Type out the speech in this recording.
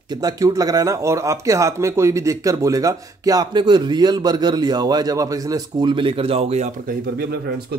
कितना क्यूट लग रहा है ना। और आपके हाथ में कोई भी देखकर बोलेगा कि आपने कोई रियल बर्गर लिया हुआ है। जब आप इसे स्कूल में लेकर जाओगे या फिर कहीं पर भी अपने फ्रेंड्स को।